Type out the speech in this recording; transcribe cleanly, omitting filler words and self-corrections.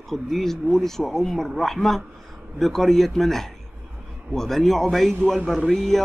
القديس بولس وأم الرحمة بقرية مناهري وبني عبيد والبرية.